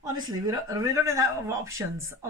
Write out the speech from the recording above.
Honestly, we're running out of options.